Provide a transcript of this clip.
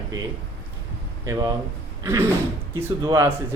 লাগবে। এবং কিছু দোয়া আছে।